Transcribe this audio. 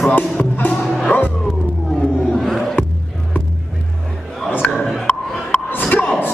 Oh. Let's go. Let's go.